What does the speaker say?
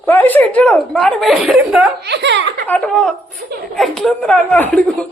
రాజేష్, ఇటు చూడు. నాని భయపడిందా? అటు పో. ఎట్లుంది నాన్న అడుగు.